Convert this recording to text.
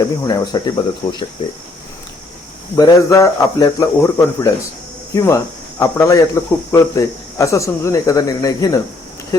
कमी होण्यासाठी मदत होऊ शकते. बऱ्याचदा आपल्यातला ओव्हर कॉन्फिडन्स किंवा आपणाला यातलं खूप कळतंय असं समजून एखादा निर्णय घेणं हे.